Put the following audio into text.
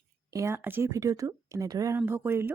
এয়া আজিৰ ভিডিঅ'টো এনেদৰে আৰম্ভ কৰিলোঁ।